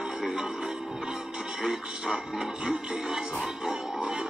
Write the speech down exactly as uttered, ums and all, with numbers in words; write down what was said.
To take certain duties on board.